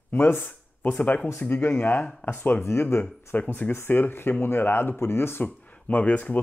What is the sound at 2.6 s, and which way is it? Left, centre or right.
Speech, left.